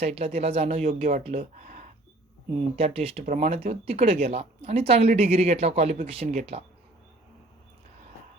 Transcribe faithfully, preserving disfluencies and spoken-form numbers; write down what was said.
साईटला त्याला जाणं योग्य वाटलं. त्या टेस्टप्रमाणे तो तिकडे गेला आणि चांगली डिग्री घेतला, क्वालिफिकेशन घेतला.